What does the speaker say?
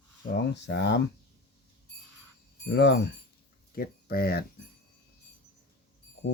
23 ร่อง 78